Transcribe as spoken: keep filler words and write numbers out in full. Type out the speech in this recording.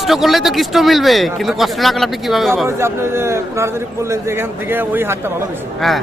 কষ্ট করলে তো কিষ্ট মিলবে, কিন্তু কষ্ট না করলে আপনি কিভাবে পাবেন? যে আপনি যে পনেরো তারিখ বললেন যে এখান থেকে ওই হাটটা ভালো বেশি। হ্যাঁ।